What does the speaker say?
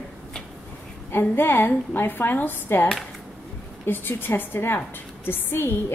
And then my final step is to test it out to see